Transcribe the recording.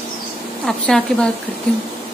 आपसे आके बात करती हूँ।